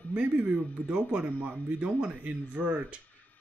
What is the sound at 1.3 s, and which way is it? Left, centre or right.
Speech, right.